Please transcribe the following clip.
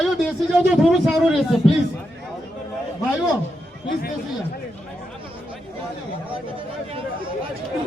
ભાઈઓ, બેસી જાઓ તો થોડું સારું રહેશે, પ્લીઝ. ભાઈઓ, પ્લીઝ બેસી જાઓ.